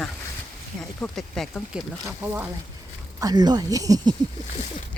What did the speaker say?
เนี่ยไอ้พวกแตกๆต้องเก็บแล้วค่ะ เพราะว่าอะไร อร่อย